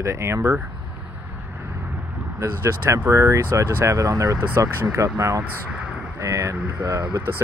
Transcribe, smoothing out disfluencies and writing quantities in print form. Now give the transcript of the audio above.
The Aembr. This is just temporary, so I just have it on there with the suction cup mounts and with the